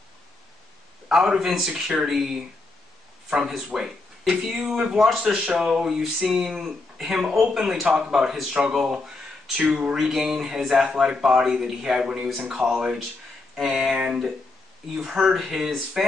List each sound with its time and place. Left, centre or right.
1.0 s a man's voice: centre
13.9 s speech: centre